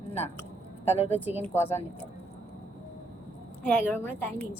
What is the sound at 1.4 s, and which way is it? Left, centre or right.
Speech, centre.